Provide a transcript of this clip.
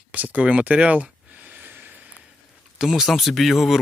Посадковий матеріал. Тому сам собі його вирощую.